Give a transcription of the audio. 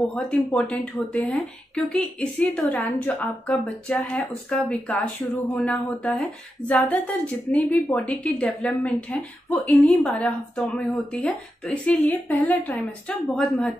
बहुत इंपॉर्टेंट होते हैं क्योंकि इसी दौरान जो आपका बच्चा है उसका विकास शुरू होना होता है। ज़्यादातर जितनी भी बॉडी की डेवलपमेंट है वो इन्हीं 12 हफ्तों में होती है, तो इसीलिए पहला ट्राइमेस्टर बहुत महत्वपूर्ण।